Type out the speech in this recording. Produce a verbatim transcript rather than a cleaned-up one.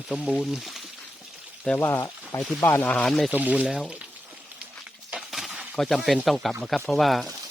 สมบูรณ์ แต่ว่าไปที่บ้านอาหารไม่สมบูรณ์แล้ว ก็จำเป็นต้องกลับมาครับ เพราะว่า